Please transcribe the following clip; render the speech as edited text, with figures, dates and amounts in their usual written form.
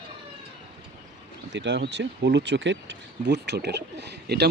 এটা হচ্ছে হলুদ চোখের বুট ঠোঁটের। এটা।